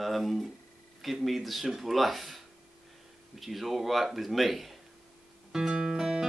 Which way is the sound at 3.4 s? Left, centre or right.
Centre.